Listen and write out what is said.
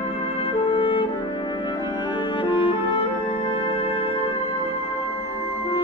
(no speech)